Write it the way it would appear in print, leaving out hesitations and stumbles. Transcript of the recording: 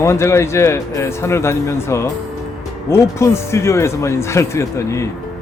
그동안 제가 이제 산을 다니면서 오픈 스튜디오에서만 인사를 드렸더니